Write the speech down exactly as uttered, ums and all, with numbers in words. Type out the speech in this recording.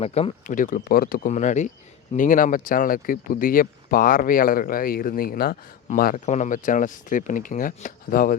வணக்கம். வீடியோக்குள்ளே போகிறதுக்கு முன்னாடி நீங்கள் நம்ம சேனலுக்கு புதிய பார்வையாளர்களாக இருந்தீங்கன்னா மறக்காமல் நம்ம சேனலை சப்ஸ்கிரைப் பண்ணிக்கோங்க. அதாவது.